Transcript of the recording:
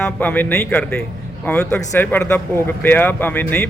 بھاویں نہیں کردے، بھاویں اودوں تک سہج پاٹھ دا بھوگ پیا، بھاویں نہیں۔